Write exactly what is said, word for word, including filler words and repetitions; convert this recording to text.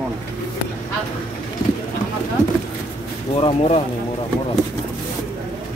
Murah-murah nih, murah-murah.